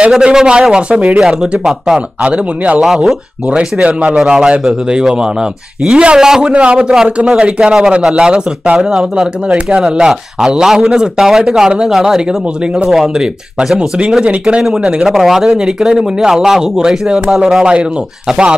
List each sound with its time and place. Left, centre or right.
0.2 s a man's voice: centre
1.6 s speech: centre
2.0 s a man's voice: right
2.8 s speech: centre
3.4 s a man's voice: right
6.5 s a man's voice: right